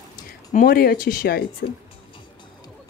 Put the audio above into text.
Море очищается.